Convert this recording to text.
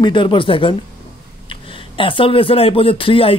Meter per second. Acceleration આપ્યો છે 3 આઈ.